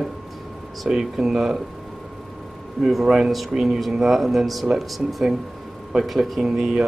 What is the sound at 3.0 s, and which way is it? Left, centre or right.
Speech, centre.